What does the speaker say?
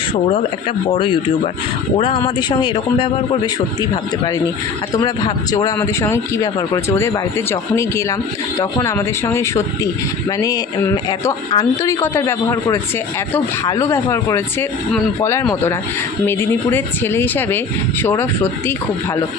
সৌরভ একটা বড় ইউটিউবার, ওরা আমাদের সঙ্গে এরকম ব্যবহার করবে সত্যিই ভাবতে পারিনি। আর তোমরা ভাবছো ওরা আমাদের সঙ্গে কী ব্যবহার করেছে। ওদের বাড়িতে যখনই গেলাম তখন আমাদের সঙ্গে সত্যি মানে এত আন্তরিকতার ব্যবহার করেছে, এত ভালো ব্যবহার করেছে বলার মতো না। মেদিনীপুরের ছেলে হিসাবে সৌরভ সত্যিই খুব ভালো।